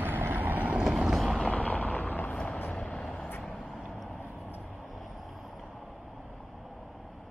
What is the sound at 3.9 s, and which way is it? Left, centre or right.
Vehicle, centre.